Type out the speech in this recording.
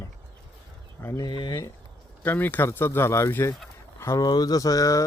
आणि कमी खर्चात झाला हा विषय. हळूहळू जसं.